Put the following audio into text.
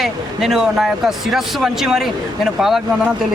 నేను నా యొక్క శిరస్సు వంచి మరి నేను పాదాభివందనం.